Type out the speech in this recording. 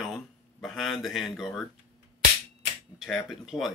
Behind the handguard and tap it and play.